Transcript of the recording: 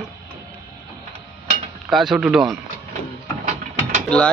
का छोटू डॉन।